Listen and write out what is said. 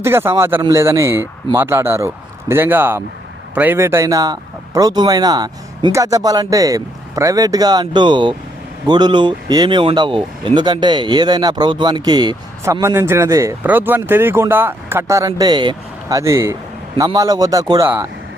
పూర్తిగా సమాచారం లేదని మాట్లాడారు. నిజంగా ప్రైవేట్ అయినా ప్రభుత్వమైనా, ఇంకా చెప్పాలంటే ప్రైవేట్గా అంటూ గుడులు ఏమీ ఉండవు. ఎందుకంటే ఏదైనా ప్రభుత్వానికి సంబంధించినది. ప్రభుత్వాన్ని తెలియకుండా కట్టారంటే అది నమ్మాలో వద్దా కూడా.